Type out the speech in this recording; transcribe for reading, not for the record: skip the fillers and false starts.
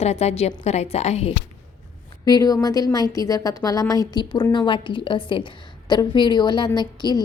मंत्राचा जप करायचा आहे. व्हिडिओमधील माहिती जर का तुम्हाला माहितीपूर्ण वाटली असेल तर व्हिडिओला नक्की.